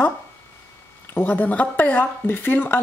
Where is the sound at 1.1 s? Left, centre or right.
Left.